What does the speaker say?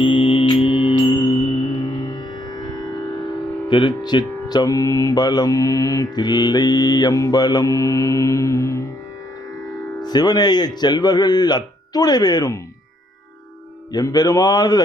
திருச்சிற்றம்பலம் தில்லையம்பலம். சிவனேயச் செல்வர்கள் அத்துணை பேரும் எம்பெருமானது.